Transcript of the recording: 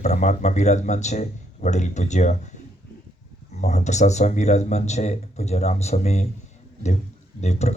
પરમાત્મા બિરાજમાન છે. વડીલ પૂજ્ય મોહન પ્રસાદ સ્વામી બિરાજમાન છે. પૂજ્ય રામસ્વામી દેવ.